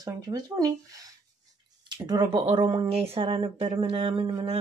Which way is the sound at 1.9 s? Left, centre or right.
Right.